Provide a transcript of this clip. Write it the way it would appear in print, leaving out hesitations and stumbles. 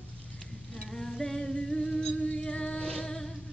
Hallelujah.